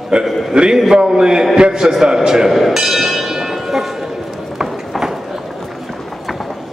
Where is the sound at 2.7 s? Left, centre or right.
Centre.